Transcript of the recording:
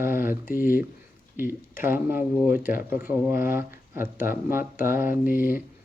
Idamavoca bhagavā. Attamanā